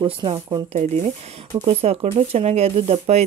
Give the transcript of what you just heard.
ಕೋಸನ್ನ ಹಾಕ್ಕೊಳ್ತಾ ಇದ್ದೀನಿ. ಹೂಕೋಸು ಹಾಕ್ಕೊಂಡು ಚೆನ್ನಾಗಿ ಅದು ದಪ್ಪ.